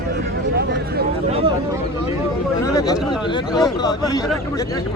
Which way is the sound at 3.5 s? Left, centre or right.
Centre.